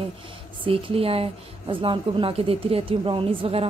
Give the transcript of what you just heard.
सीख लिया है। अजलान को बना के देती रहती हूँ ब्राउनीज़ वगैरह।